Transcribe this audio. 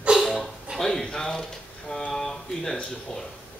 关羽他遇难之后了。